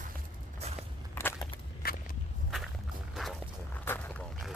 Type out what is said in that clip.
ต้นกระบองเพชรต้นกระบองเพชร